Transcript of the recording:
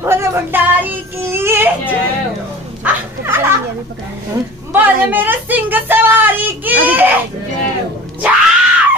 भोले भंडारी की, बोले मेरे सिंह सवारी की।